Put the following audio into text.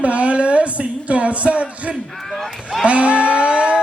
มาแล้วสิงห์ก่อสร้างขึ้น